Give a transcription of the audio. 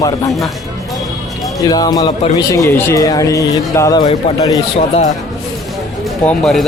भरताना इथं आम्हाला परमिशन घ्यायची आहे आणि दादाभाई पटाडे स्वतः फॉर्म भरीत.